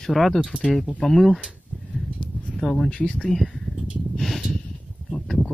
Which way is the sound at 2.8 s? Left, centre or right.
Left.